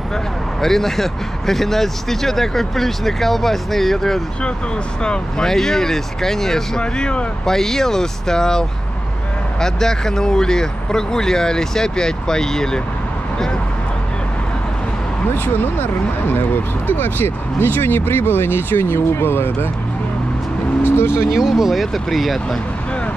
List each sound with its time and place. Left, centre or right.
0.6 s speech: centre
5.0 s speech: left
5.5 s speech: centre
6.8 s speech: left
7.4 s speech: centre
15.4 s speech: left
20.8 s vehicle: left
21.3 s speech: centre